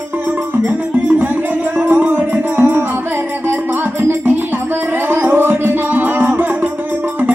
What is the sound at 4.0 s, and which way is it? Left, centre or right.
Music, right.